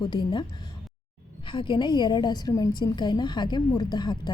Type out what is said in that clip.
ಪುದೀನ, ಹಾಗೆಯೇ 2 ಹಸಿರು ಮೆಣಸಿನ್ಕಾಯಿನ ಹಾಗೆ ಮುರಿದು ಹಾಕ್ತಾ.